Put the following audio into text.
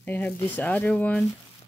I have this other one.